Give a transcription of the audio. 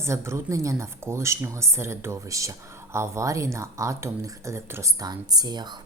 Забруднення навколишнього середовища, аварій на атомних електростанціях.